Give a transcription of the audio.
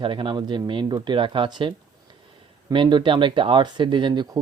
আর এখানে আমাদের যে মেইন ডোরটি রাখা আছে, মেইন ডোরটি আমরা একটা আর্টসের ডিজাইন দিয়ে খুব।